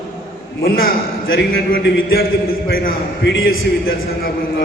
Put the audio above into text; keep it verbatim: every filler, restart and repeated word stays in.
మొన్న జరిగినటువంటి విద్యార్థి మృతి పైన పీడిఎస్యు విద్యార్థి సంఘంగా.